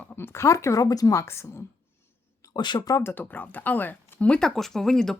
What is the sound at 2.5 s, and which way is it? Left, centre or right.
Speech, left.